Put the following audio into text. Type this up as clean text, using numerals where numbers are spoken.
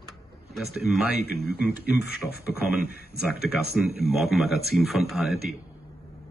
Erst im Mai genügend Impfstoff bekommen, sagte Gassen im Morgenmagazin von ARD.